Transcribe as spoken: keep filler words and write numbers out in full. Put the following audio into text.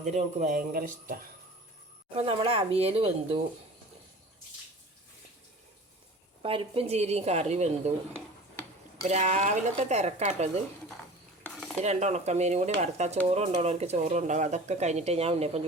മധുരം അവൾക്ക് ഭയങ്കര ഇഷ്ടമാണ്. അപ്പം നമ്മളെ അവിയൽ വെന്തു, പരിപ്പും ചീരയും കറി വെന്തു. രാവിലത്തെ തിരക്കാട്ടോ ഇത്. ഇത് രണ്ട് ഉണക്കമീനും കൂടി വറുത്താൽ ചോറ് കൊണ്ടുപോകണവർക്ക് ചോറ് ഉണ്ടാവും. അതൊക്കെ കഴിഞ്ഞിട്ട് ഞാൻ ഉണ്ണിയപ്പം.